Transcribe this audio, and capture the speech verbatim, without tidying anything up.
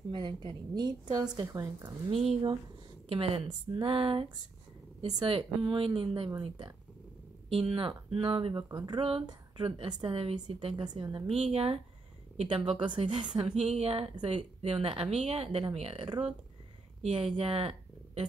Que me den cariñitos, que jueguen conmigo, que me den snacks. Y soy muy linda y bonita. Y no, no vivo con Ruth. Ruth está de visita en casa de una amiga. Y tampoco soy de esa amiga. Soy de una amiga de la amiga de Ruth. Y ella.